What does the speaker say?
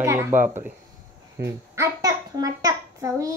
अरे बापरे. अटक मटक चवी.